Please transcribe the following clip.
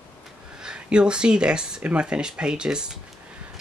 You'll see this in my finished pages.